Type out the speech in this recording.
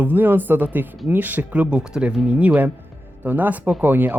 Porównując to do tych niższych klubów, które wymieniłem, to na spokojnie.